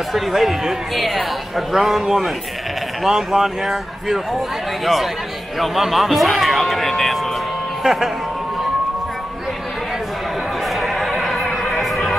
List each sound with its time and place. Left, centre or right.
0.1 s speech: centre
5.6 s a sound: centre
7.8 s speech: centre
10.8 s neigh: centre
11.4 s music: centre